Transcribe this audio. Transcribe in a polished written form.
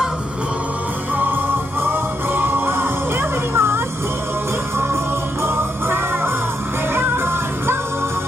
手を振ります。1、2、3、4、5。